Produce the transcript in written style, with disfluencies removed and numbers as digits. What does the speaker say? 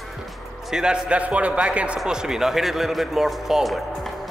See, that's what a backhand's supposed to be. Now hit it a little bit more forward.